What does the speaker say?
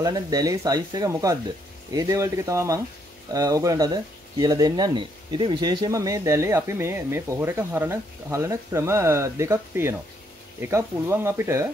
හලන දැලේ size එක මොකද්ද? ඒ දේවල් ටික තමයි මං ඔයගොල්ලන්ට අද කියලා දෙන්න යන්නේ. ඉතින් විශේෂයෙන්ම මේ දැලේ අපි මේ පොහොර එක හලන ක්‍රම දෙකක් තියෙනවා. එකක් පුළුවන් අපිට.